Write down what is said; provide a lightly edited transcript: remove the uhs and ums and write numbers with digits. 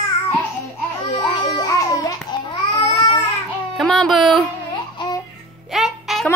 Come on, boo. Come